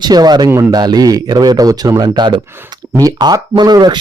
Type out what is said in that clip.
వారంగా ఉండాలి. 21వ వచనంలో అంటాడు, మీ ఆత్మను.